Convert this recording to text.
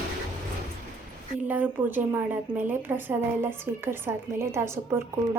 ಎಲ್ಲರೂ ಪೂಜೆ ಮಾಡಾದ್ಮೇಲೆ, ಪ್ರಸಾದ ಎಲ್ಲ ಸ್ವೀಕರಿಸಾದ್ಮೇಲೆ ದಾಸಪ್ಪರು ಕೂಡ.